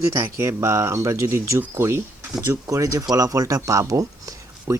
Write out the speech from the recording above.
থাকে বা আমরা যদি যোগ করি, যোগ করে যে ফলাফলটা পাবো ওই।